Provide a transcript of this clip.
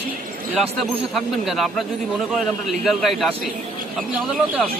যে রাস্তায় বসে থাকবেন কেন? আপনার যদি মনে করেন আপনার লিগাল রাইট আছে, আপনি আদালতে আসুন।